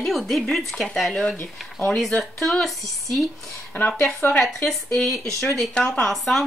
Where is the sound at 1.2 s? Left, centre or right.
Left.